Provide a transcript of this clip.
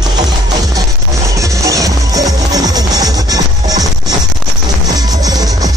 (no speech)